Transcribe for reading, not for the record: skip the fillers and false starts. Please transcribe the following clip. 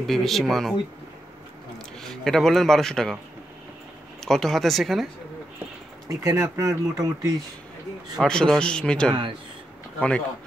বিবি শিমানো। এটা বললেন 1200 টাকা। কত হাত আছে এখানে? এখানে আপনার মোটামুটি 810 মিটার। হ্যাঁ। অনেক।